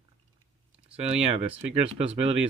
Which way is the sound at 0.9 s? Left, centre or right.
Centre.